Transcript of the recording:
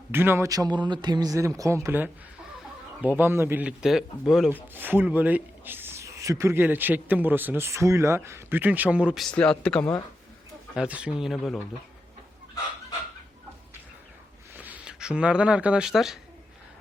Dün ama çamurunu temizledim komple. Babamla birlikte böyle full böyle süpürgeyle çektim burasını suyla. Bütün çamuru pisliği attık ama ertesi gün yine böyle oldu. Şunlardan arkadaşlar.